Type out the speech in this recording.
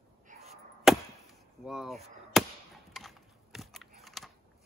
Wow.